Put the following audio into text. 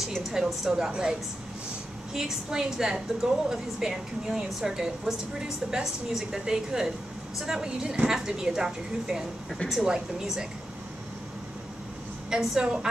He entitled Still Got Legs. He explained that the goal of his band, Chameleon Circuit, was to produce the best music that they could, so that way you didn't have to be a Doctor Who fan to like the music. And so